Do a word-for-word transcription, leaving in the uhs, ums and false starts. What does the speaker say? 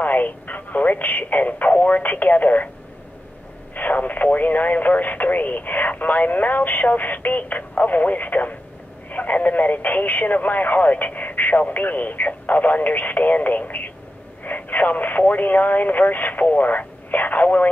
Rich and poor together. Psalm forty-nine verse three, my mouth shall speak of wisdom, and the meditation of my heart shall be of understanding. Psalm forty-nine verse four, I will